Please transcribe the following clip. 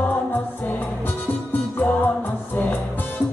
No sé, yo no sé.